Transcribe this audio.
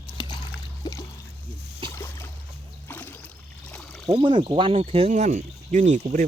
โอ้ มื้อนั้นกูหว่านทางเทิงนั่น อยู่นี่กูบ่ได้